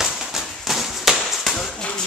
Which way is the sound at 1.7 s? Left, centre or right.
Centre.